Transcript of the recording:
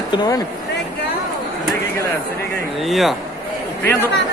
Eletrônico. Legal. Se liga aí, galera, se liga aí. Aí, ó. O pêndulo.